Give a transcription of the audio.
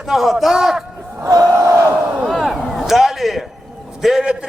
Так? Далі в 9.